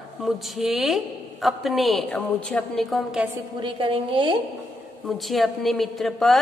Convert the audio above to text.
मुझे अपने को हम कैसे पूरे करेंगे? मुझे अपने मित्र पर।